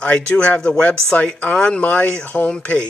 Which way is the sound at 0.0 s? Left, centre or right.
Left.